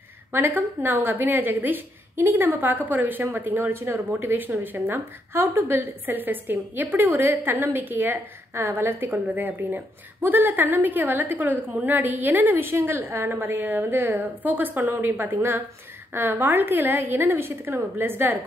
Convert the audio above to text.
வணக்கம், நான் உங்கள் அபிநயா ஜெகதீஷ். இன்றைக்கி நம்ம பார்க்க போகிற விஷயம் பார்த்திங்கன்னா ஒரு சின்ன ஒரு மோட்டிவேஷனல் விஷயம் தான். How to build self esteem, எப்படி ஒரு தன்னம்பிக்கையை வளர்த்தி கொள்வது அப்படின்னு. முதல்ல தன்னம்பிக்கையை வளர்த்தி கொள்வதுக்கு முன்னாடி என்னென்ன விஷயங்கள் நம்ம அதை வந்து ஃபோக்கஸ் பண்ணோம் அப்படின்னு பார்த்தீங்கன்னா, வாழ்க்கையில் என்னென்ன விஷயத்துக்கு நம்ம பிளெஸ்டாக இருக்கோம்.